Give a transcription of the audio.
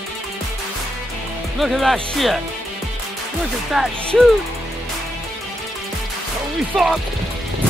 Look at that shit. Look at that shit. Holy fuck.